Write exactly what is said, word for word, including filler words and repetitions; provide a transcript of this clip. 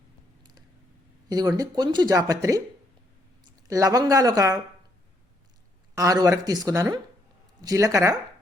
ఇదిగోండి కొంచెం జాపత్రి, లవంగాలు ఒక ఆరు వరకు తీసుకున్నాను, జీలకర్ర.